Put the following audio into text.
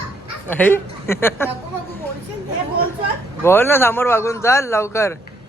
बोल ना, समोर वागून चाल लवकर.